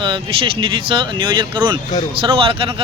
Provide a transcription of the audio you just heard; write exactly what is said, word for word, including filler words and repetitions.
विशेष निधीचं नियोजन करून करून. सर्व वारकऱ्यांना.